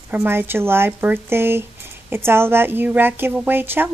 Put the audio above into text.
For my July birthday It's All About You rack giveaway challenge.